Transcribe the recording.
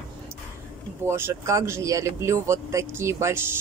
Боже, как же я люблю вот такие большие.